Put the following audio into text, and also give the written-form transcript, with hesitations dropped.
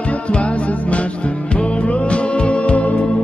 You twice as much tomorrow.